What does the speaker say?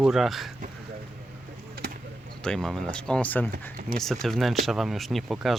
Górach. Tutaj mamy nasz onsen. Niestety wnętrza Wam już nie pokażę.